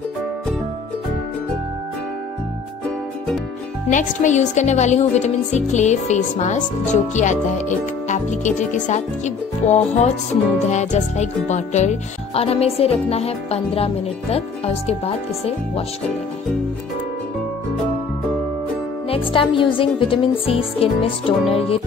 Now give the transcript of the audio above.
Next मैं use करने वाली हूँ vitamin C clay face mask, जो कि आता है एक एप्लीकेटर के साथ। ये बहुत स्मूथ है, just like butter, और हमें इसे रखना है 15 मिनट तक और उसके बाद इसे वॉश कर लेना है। Next I am using vitamin C skin mist toner. ये